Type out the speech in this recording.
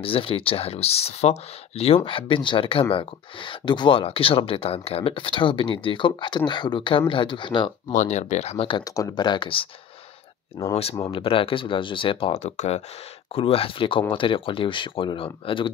بزاف اللي يتشهى لوز الصفة. اليوم حبيت نشاركها معكم. Donc voilà، كي شرب لي طعام كامل، فتحوه بين يديكم حتى تنحوا له كامل هادوك. حنا ماني ربي يرحمها كانت تقول براكس، normalement يسموهم البراكس ولا je sais pas. دوك كل واحد في les commentaires يقول لي واش يقولوا لهم هادوك.